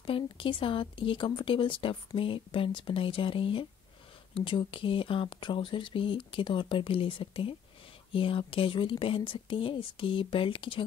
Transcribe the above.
Pant के साथ ये कंफर्टेबल स्टफ में पैंट्स बनाई जा रही हैं, जो कि आप ट्राउज़र्स भी के तौर पर भी ले सकते हैं। ये आप कैजुअली पहन सकती हैं। इसकी बेल्ट की जगह।